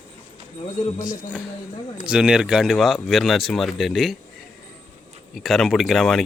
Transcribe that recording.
Junior Gandiva వీర నరసింహారెడ్డి అండి. ఈ కారంపూడి గ్రామానికి.